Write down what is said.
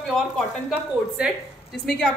Pure cotton का coat set, जिसमें कि आप।